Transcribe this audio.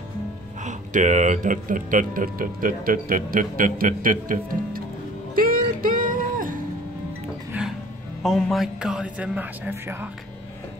Oh my god, it's a massive shark.